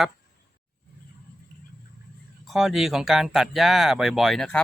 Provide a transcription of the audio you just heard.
ข้อดีของการตัดหญ้าบ่อยๆนะครับ